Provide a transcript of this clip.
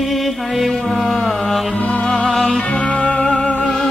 ให้ว่างห่างไกล